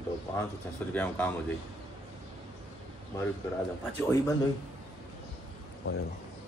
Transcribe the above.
तो 500-600 रुपया में काम हो जाए। बारिश करा जाओ, पाछी होई बंद होई।